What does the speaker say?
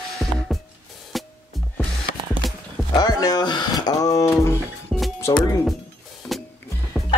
All right, now, so we're gonna.